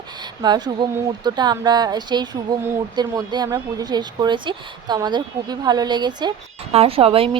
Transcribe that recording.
বা শুভ মুহূর্তটা আমরা সেই শুভ মুহূর্তের মধ্যে আমরা পুজো শেষ করেছি। তো আমাদের খুবই ভালো লেগেছে। আর সবাই মিলে।